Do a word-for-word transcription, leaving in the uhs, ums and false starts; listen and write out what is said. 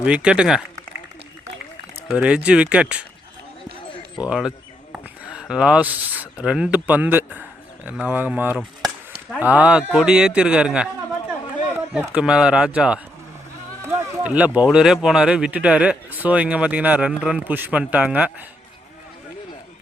விக்கெட்டுங்க, ஒரு edge wicket. Last ரெண்டு பந்து என்னவாக மாறும்? ஆ, கொடி ஏற்றிருக்காருங்க. மூக்கு மேலே ராஜா. இல்லை, பவுலரே போனார், விட்டுட்டாரு. ஸோ இங்கே பார்த்தீங்கன்னா ரெண்டு ரன் புஷ் பண்ணிட்டாங்க.